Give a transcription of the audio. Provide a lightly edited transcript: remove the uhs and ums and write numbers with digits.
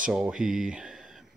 So he